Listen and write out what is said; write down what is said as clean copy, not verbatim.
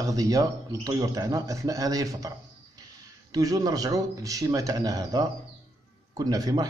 أغذية للطيور تاعنا أثناء هذه الفترة. Toujours نرجعوا لل schéma تاعنا هذا، كنا في مرحلة.